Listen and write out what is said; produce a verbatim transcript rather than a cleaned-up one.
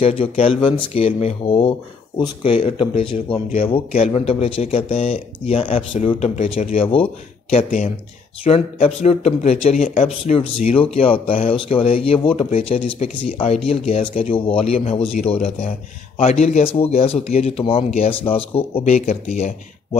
जो kelvin scale में हो उसके टेम्परेचर को हम जो है वो केल्विन टेम्परेचर कहते हैं या एब्सोल्यूट टेम्परेचर जो है वो कहते हैं। Student, absolute temperature या एब्सोल्यूट ज़ीरो क्या होता है उसके बारे में, ये वो टेम्परेचर जिस पे किसी आइडियल गैस का जो वॉल्यूम है वो ज़ीरो हो जाता है। आइडियल गैस वो गैस होती है जो तमाम गैस लॉज को ओबे करती है।